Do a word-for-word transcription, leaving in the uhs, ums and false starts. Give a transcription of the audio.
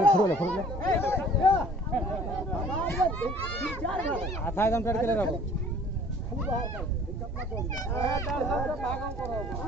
आथा एकदम टाइट के रखो।